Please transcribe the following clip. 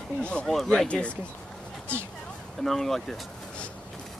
I'm gonna hold it right here. And then I'm gonna go like this.